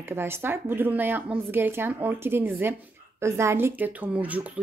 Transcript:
Arkadaşlar bu durumda yapmanız gereken orkidenizi özellikle tomurcuklu